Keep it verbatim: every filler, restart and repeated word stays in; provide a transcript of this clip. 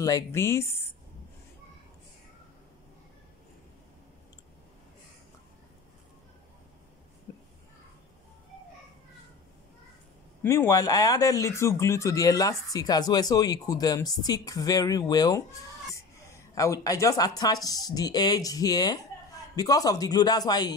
Like this. Meanwhile, I added little glue to the elastic as well so it could um, stick very well. I, would, I just attached the edge here. Because of the glue, that's why.